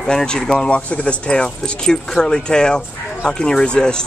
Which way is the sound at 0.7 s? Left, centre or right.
Left.